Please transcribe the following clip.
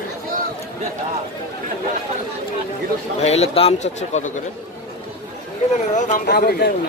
ভাই এর দাম চাচ্ছে কত করে?